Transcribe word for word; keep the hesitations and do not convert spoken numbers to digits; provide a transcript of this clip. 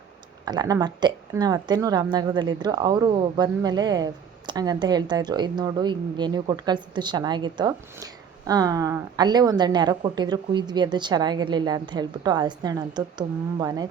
ಅಲ್ಲ, ನಮ್ಮ ಅತ್ತೆ ನಮ್ಮ ಅತ್ತೆನೂ ರಾಮನಗರದಲ್ಲಿದ್ದರು. ಅವರು ಬಂದಮೇಲೆ ಹಂಗಂತ ಹೇಳ್ತಾಯಿದ್ರು, ಇದು ನೋಡು, ಹಿಂಗೆ ನೀವು ಕೊಟ್ಟು ಕಳಿಸಿದ್ದು ಚೆನ್ನಾಗಿತ್ತು, ಅಲ್ಲೇ ಒಂದು ಹಣ್ಣು ಯಾರೋ ಕೊಟ್ಟಿದ್ದರು, ಕುಯ್ದ್ವಿ, ಅದು ಚೆನ್ನಾಗಿರಲಿಲ್ಲ ಅಂತ ಹೇಳ್ಬಿಟ್ಟು. ಹಲಸಿನ ಹಣ್ಣಂತೂ ತುಂಬಾ.